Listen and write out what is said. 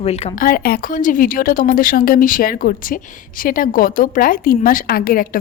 Welcome. আর এখন যে ভিডিওটা তোমাদের সঙ্গে আমি শেয়ার করছি সেটা গত প্রায় 3 মাস আগের একটা।